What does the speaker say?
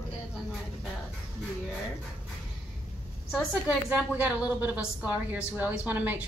Good one right about here. So that's a good example. We got a little bit of a scar here, so we always want to make sure.